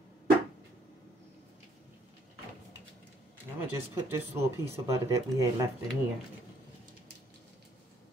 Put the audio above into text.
I'm going to just put this little piece of butter that we had left in here.